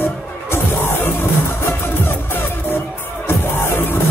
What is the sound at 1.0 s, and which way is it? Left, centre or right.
Music, left.